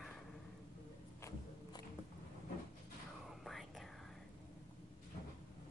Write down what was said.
Oh my god.